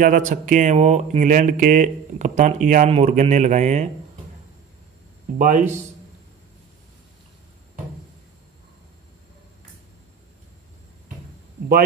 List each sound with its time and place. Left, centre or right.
0.0 s speech: right
5.4 s speech: right